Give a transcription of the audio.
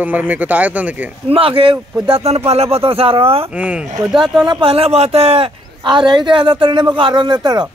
మరి మీకు తాగుతుందికి? మాకు పొద్దున్న పనులు పోతాం సారు. పొద్దున్న పనులు పోతే ఆ రైతు ఏదొస్తాడండి మాకు 600 ఇస్తాడు.